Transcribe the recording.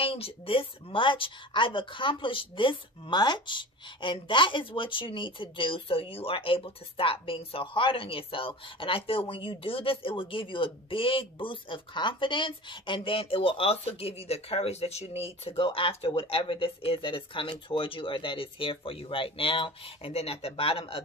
This much, I've accomplished this much. And that is what you need to do so you are able to stop being so hard on yourself. And I feel when you do this, it will give you a big boost of confidence. And then it will also give you the courage that you need to go after whatever this is that is coming towards you or that is here for you right now. And then at the bottom of